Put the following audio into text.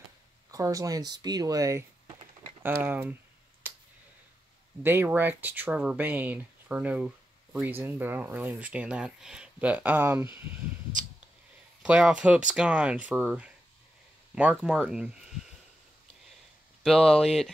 Carsland Speedway, they wrecked Trevor Bain for no reason, but I don't really understand that. But, playoff hopes gone for Mark Martin, Bill Elliott,